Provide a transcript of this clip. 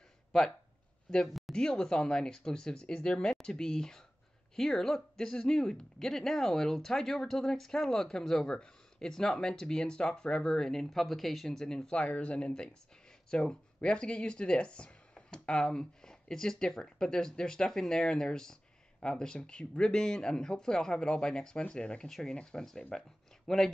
But the deal with online exclusives is they're meant to be here, look, this is new, get it now, it'll tide you over till the next catalog comes over. It's not meant to be in stock forever and in publications and in flyers and in things. So we have to get used to this. It's just different, but there's stuff in there, and there's some cute ribbon, and hopefully I'll have it all by next Wednesday, and I can show you next Wednesday. But when I